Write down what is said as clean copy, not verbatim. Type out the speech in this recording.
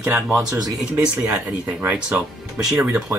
It can add monsters, it can basically add anything, right? So Machina Redeployment.